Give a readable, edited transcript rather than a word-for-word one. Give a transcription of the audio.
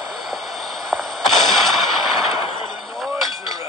Heard a noise.